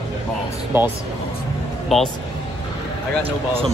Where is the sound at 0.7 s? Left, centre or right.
Centre.